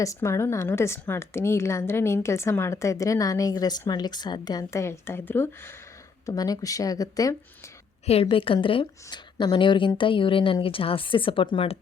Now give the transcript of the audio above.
Rest ಮಾಡು, ನಾನು rest ಮಾಡ್ತೀನಿ, ಇಲ್ಲಾಂದರೆ ನೀನು ಕೆಲಸ ಮಾಡ್ತಾಯಿದ್ದರೆ ನಾನೇ ಈಗ ರೆಸ್ಟ್ ಮಾಡ್ಲಿಕ್ಕೆ ಸಾಧ್ಯ ಅಂತ ಹೇಳ್ತಾಯಿದ್ರು. ತುಂಬಾ ಖುಷಿಯಾಗುತ್ತೆ. ಹೇಳಬೇಕಂದ್ರೆ ನಮ್ಮ ಮನೆಯವ್ರಿಗಿಂತ ಇವರೇ ನನಗೆ ಜಾಸ್ತಿ ಸಪೋರ್ಟ್.